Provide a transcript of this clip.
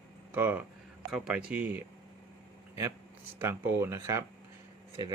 ก็เข้าไปที่ แอปสตางค์โปรนะครับ เสร็จ